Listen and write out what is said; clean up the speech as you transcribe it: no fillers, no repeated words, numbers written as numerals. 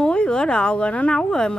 Muối rửa đồ rồi nó nấu rồi.